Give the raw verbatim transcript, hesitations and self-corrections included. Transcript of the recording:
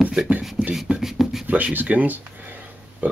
thick, deep, fleshy skins. But